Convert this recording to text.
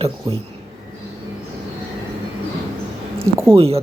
কই কই?